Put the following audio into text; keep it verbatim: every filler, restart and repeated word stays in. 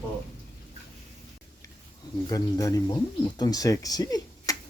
Ang ganda ni ma'am. Mukhang sexy.